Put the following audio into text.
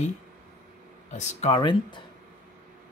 As current.